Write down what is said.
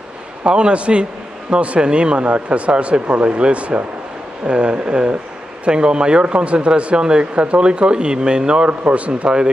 Aún así, no se animan a casarse por la iglesia. Tengo mayor concentración de católico y menor porcentaje de